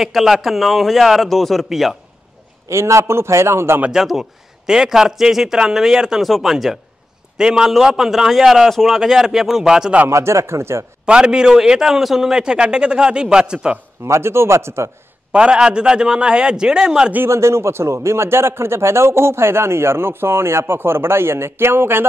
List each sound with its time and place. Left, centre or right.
0.0 s a man's voice: centre
2.7 s a man's voice: right
3.9 s a man's voice: centre
10.0 s a man's voice: right
11.1 s a man's voice: centre
14.0 s a man's voice: right
15.3 s a man's voice: centre
17.3 s a man's voice: right